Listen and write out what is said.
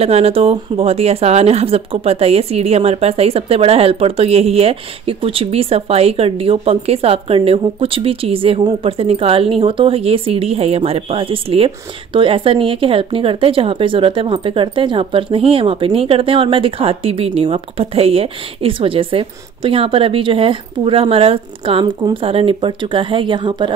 लगाना तो बहुत ही आसान है, आप सबको पता ही है। सीढ़ी हमारे पास आई, सबसे बड़ा हेल्पर तो यही है कि कुछ भी सफाई करनी हो, पंखे साफ करने हो, कुछ भी चीज़ें हो ऊपर से निकालनी हो तो ये सीढ़ी है ही हमारे पास। इसलिए तो ऐसा नहीं है कि हेल्प नहीं करते, जहाँ पे ज़रूरत है वहाँ पे करते हैं, जहाँ पर नहीं है वहाँ पे नहीं करते हैं। और मैं दिखाती भी नहीं हूँ, आपको पता ही है, इस वजह से। तो यहाँ पर अभी जो है पूरा हमारा काम कुम सारा निपट चुका है। यहाँ पर।